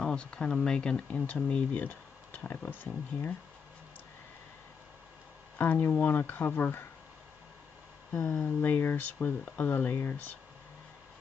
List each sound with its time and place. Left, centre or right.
0.0 s speech: centre; by 3.3 s left
5.6 s speech: left
8.2 s speech: left
8.5 s speech: left